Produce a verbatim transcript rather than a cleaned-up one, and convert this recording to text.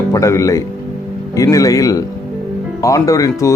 படவில்லை. இந்நிலையில் ஆண்டவரின் தூ.